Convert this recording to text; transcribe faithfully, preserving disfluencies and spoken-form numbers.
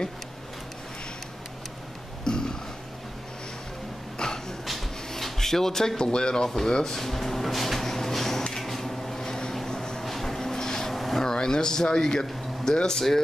Sheila, take the lid off of this. All right, and this is how you get, this is.